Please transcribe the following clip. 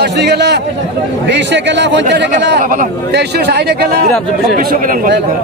10 গেলা, 20 গেলা, 50 গেলা, 2360 গেলা। 2400 গেলা।